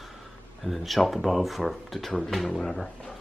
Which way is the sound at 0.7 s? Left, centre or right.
Centre.